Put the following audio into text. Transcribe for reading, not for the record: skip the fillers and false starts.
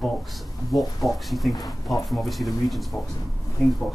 Box, what box you think, apart from obviously the Regent's box and King's box,